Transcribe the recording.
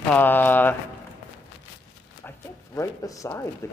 I think right beside the